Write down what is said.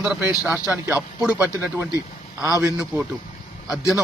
ఆంధ్రప్రదేశ్ రాష్ట్రానికి అప్పుడు పట్టినటువంటి ఆ వెన్నుపోటు ఆ దినం.